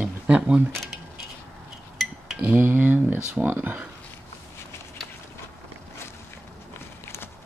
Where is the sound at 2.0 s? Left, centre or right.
Centre.